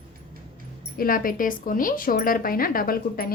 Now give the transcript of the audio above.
ఇలా పెట్టేసుకొని షోల్డర్ పైన డబల్ కుట్ అనేది.